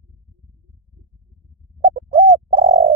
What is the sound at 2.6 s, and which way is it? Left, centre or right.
Bird, right.